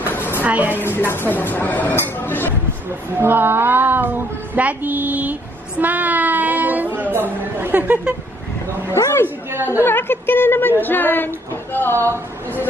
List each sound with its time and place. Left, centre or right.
0.1 s a sound: left
0.4 s a woman's voice: right
0.7 s a woman's voice: left
3.2 s child singing: right
8.9 s a woman's voice: left